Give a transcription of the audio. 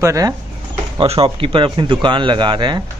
पर है और शॉपकीपर अपनी दुकान लगा रहे हैं।